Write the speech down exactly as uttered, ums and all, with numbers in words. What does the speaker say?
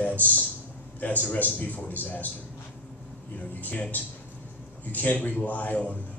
That's, that's a recipe for disaster. You know, you can't, you can't rely on.